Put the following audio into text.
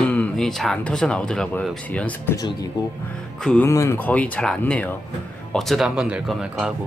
음이 잘 안 터져 나오더라고요. 역시 연습 부족이고 그 음은 거의 잘 안 내요. 어쩌다 한번 낼까 말까 하고.